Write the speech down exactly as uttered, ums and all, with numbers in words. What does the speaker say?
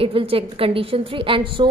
It will check the condition three and so.